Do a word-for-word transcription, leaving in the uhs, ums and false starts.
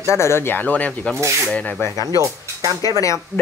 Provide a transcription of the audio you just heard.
Rất là đơn giản luôn, em chỉ cần mua củ đề này về gắn vô, cam kết với anh em.